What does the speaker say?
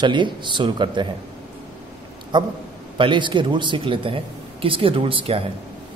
चलिए शुरू करते हैं। अब पहले इसके रूल्स सीख लेते हैं कि इसके रूल्स क्या हैं।